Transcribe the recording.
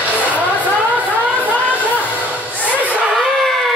さあさあさあさあさあ。